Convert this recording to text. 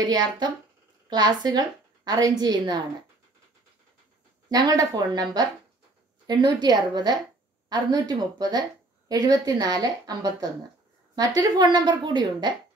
സൗകര്യാർത്ഥം ക്ലാസ്സുകൾ അറേഞ്ച് ചെയ്യുന്നതാണ്. ഞങ്ങളുടെ ഫോൺ നമ്പർ 860 630 74 51. മറ്റൊരു ഫോൺ നമ്പർ കൂടിയുണ്ട്.